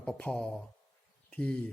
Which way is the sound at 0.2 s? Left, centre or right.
Centre.